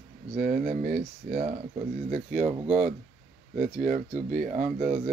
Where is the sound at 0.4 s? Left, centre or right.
Right.